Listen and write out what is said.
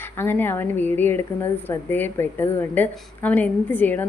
അങ്ങനെ അവൻ വീഡിയോ എടുക്കുന്നത് ശ്രദ്ധയിൽപ്പെട്ടതുകൊണ്ട് അവൻ എന്ത് ചെയ്യണം.